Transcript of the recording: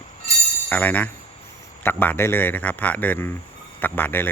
อะไรนะ ตักบาตรได้เลยนะครับ พระเดินตักบาตรได้เลย